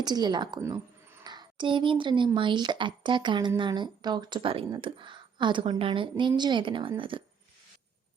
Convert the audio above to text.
ഹോസ്പിറ്റലിലാക്കുന്നു. രവീന്ദ്രന് mild attack ആണെന്നാണ് doctor പറയുന്നത്. അതുകൊണ്ടാണ് നെഞ്ചുവേദന വന്നത്.